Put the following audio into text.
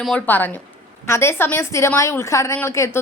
അനുമോൾ പറഞ്ഞു. അതേസമയം സ്ഥിരമായി ഉദ്ഘാടനങ്ങൾക്ക് എത്തുന്ന.